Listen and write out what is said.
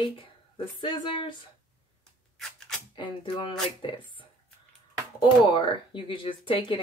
Take the scissors and do them like this. Or you could just take it.